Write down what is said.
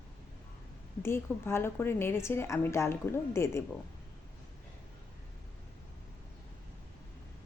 দিয়ে খুব ভালো করে নেড়েচেড়ে আমি ডালগুলো দিয়ে দেব।